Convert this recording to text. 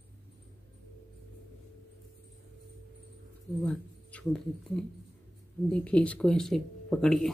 1 छोड़ देते हैं। अब देखिए इसको ऐसे पकड़िए।